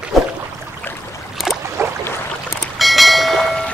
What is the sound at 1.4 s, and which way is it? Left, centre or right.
Boat, centre.